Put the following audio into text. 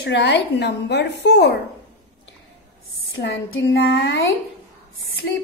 Write number 4. Slanting line, slip.